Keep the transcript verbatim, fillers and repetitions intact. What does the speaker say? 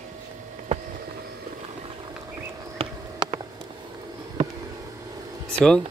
Все.